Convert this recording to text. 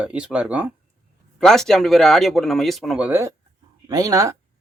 யூஸ்ஃபுல்லாக இருக்கும். Class D amplifier audio போட்டு நம்ம யூஸ் பண்ணும்போது மெயினாக